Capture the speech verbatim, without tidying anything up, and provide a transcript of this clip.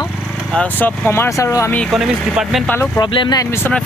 চব কমাৰ্চ আৰু আমি ইকনমিক্স ডিপাৰ্টমেণ্ট পালোঁ, প্ৰব্লেম নাই এডমিশ্যনৰ।